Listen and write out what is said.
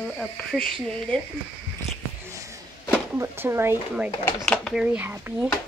Appreciate it. But tonight, my dad is not very happy.